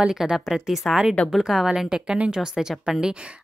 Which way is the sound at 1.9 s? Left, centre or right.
Right.